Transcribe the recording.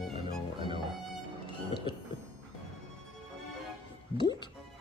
I know, I know. Dick.